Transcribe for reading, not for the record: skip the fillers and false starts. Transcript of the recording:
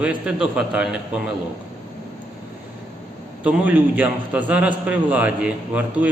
До фатальних помилок. Тому людям, хто зараз при владі, вартує.